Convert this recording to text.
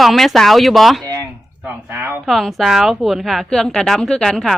ท้องแม่สาวอยู่บ่ แดงทองสาว ท้องสาวพูนค่ะ เครื่องกระดำคือกันค่ะ